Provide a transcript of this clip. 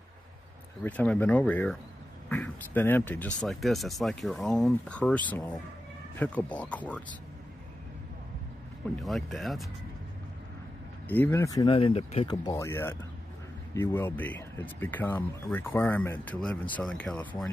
Every time I've been over here, it's been empty just like this. It's like your own personal pickleball courts. Wouldn't you like that? Even if you're not into pickleball yet, you will be. It's become a requirement to live in Southern California.